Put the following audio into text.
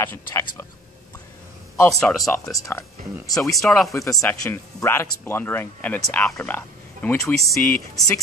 Pageant textbook. I'll start us off this time. So we start off with the section, Braddock's Blundering and Its Aftermath, in which we see 6